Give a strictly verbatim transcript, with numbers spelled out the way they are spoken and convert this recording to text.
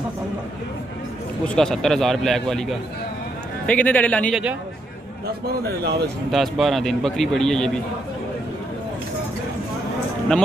उसका सत्तर हज़ार ब्लैक वाली का। ये कितने दिहाड़े लानी चाचा? दस बारह दिन। दस बारह दिन। बकरी बड़ी है ये भी। नंबर।